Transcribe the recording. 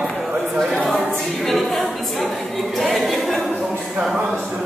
Okay. You really can be seen. On to camera.